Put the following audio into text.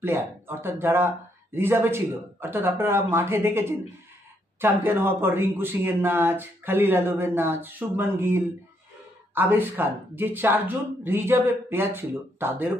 Player, অর্থাৎ যারা রিজার্ভে ছিল, অর্থাৎ আপনারা মাঠে দেখেছেন চ্যাম্পিয়ন হওয়ার পর রিঙ্কু সিংয়ের নাচ, খালিল যাদবের নাচ, শুভমান গিল, আবেশ খান, যে চারজন রিজার্ভের প্লেয়ার ছিল তাদের।